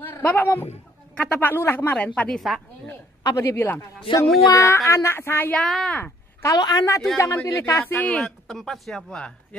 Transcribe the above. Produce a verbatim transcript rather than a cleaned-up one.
Bapak mau kata Pak Lurah kemarin, Pak Desa, apa dia bilang? Semua anak saya. Kalau anak tuh jangan pilih kasih. Tempat siapa?